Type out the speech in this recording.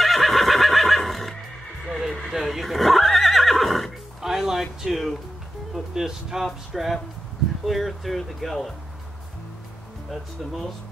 So that you can. I like to put this top strap clear through the gullet. That's the most